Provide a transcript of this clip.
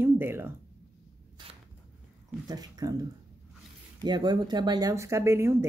Dela, ó. Como tá ficando. E agora eu vou trabalhar os cabelinhos dela.